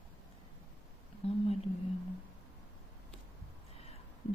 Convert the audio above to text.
Намалюємо.